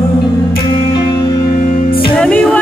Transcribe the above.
Tell me.